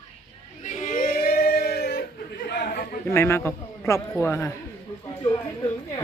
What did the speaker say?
พี่ไหมมากับครอบครัวค่ะ